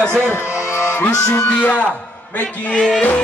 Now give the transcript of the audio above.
Hacer. Y si un día me quiere.